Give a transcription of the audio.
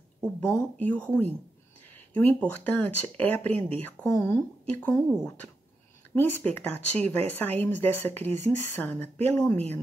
o bom e o ruim. E o importante é aprender com um e com o outro. Minha expectativa é sairmos dessa crise insana, pelo menos.